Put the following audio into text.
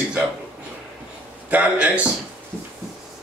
Example, tan x.